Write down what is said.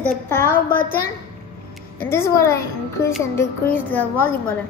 The power button, and this is what I increase and decrease the volume button.